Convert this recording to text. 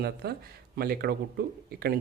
తర్వాత మళ్ళీ ఇక్కడ కుట్టు, ఇక్కడ నుంచి.